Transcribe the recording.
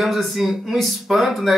Digamos assim, um espanto, né?